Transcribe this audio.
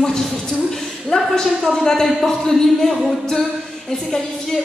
Moi qui fais tout. La prochaine candidate, elle porte le numéro 2. Elle s'est qualifiée.